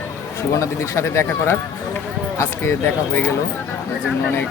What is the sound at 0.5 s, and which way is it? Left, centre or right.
Speech, left.